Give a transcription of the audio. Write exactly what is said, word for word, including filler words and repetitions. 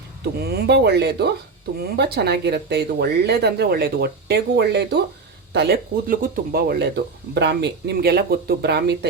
ತುಂಬ ಒಳ್ಳೆಯದು, ತುಂಬ ಚೆನ್ನಾಗಿರುತ್ತೆ ಇದು. ಒಳ್ಳೇದಂದರೆ ಒಳ್ಳೆಯದು, ಹೊಟ್ಟೆಗೂ ಒಳ್ಳೆಯದು, ತಲೆ ಕೂದಲಿಗೂ ತುಂಬ ಒಳ್ಳೆಯದು ಬ್ರಾಹ್ಮಿ. ನಿಮಗೆಲ್ಲ ಗೊತ್ತು ಬ್ರಾಹ್ಮಿ.